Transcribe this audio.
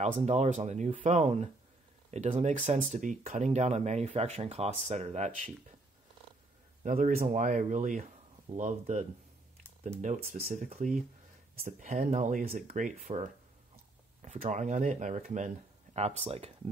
$1,000 on a new phone, it doesn't make sense to be cutting down on manufacturing costs that are that cheap. Another reason why I really love the Note specifically is the pen. Not only is it great for drawing on it, and I recommend apps like